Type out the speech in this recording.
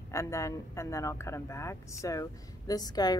And then I'll cut them back. So this guy